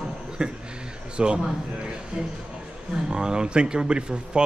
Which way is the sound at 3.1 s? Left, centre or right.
Centre.